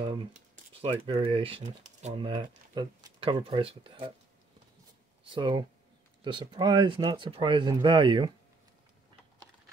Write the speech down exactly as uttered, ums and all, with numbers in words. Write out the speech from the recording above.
Um, slight variation on that, but cover price with that. So the surprise, not surprise in value.